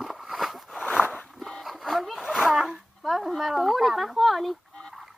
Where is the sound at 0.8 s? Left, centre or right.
Left.